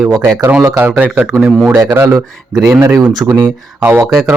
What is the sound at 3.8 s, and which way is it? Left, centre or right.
Speech, right.